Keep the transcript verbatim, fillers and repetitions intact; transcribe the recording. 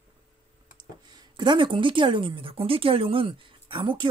그 다음에 공격기 활용입니다. 공격기 활용은 암호키.